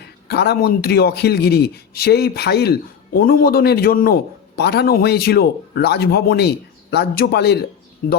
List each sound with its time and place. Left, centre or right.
0.0 s a man's voice: left